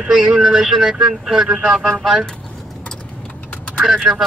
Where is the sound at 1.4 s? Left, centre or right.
Centre.